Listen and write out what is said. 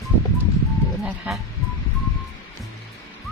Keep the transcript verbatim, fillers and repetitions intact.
ดูนะคะ